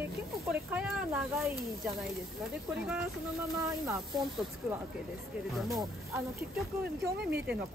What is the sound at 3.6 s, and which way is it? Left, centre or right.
Speech, centre.